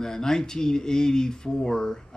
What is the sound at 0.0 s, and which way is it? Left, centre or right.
A man's voice, centre.